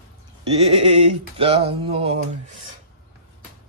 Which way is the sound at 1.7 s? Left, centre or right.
Centre.